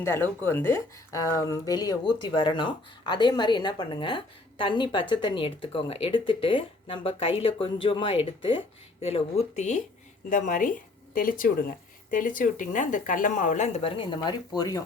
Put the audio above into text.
இந்த அளவுக்கு வந்து வெளியே ஊற்றி வரணும். அதே மாதிரி என்ன பண்ணுங்கள், தண்ணி பச்சை தண்ணி எடுத்துக்கோங்க. எடுத்துட்டு நம்ம கையில் கொஞ்சமாக எடுத்து இதில் ஊற்றி இந்த மாதிரி தெளித்து விடுங்க. தெளித்து விட்டிங்கன்னா இந்த கடல மாவுலாம் இந்த பாருங்கள் இந்த மாதிரி பொரியும்.